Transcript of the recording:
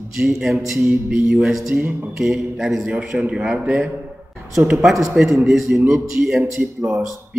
GMT BUSD. Okay, that is the option you have there. So to participate in this, you need GMT plus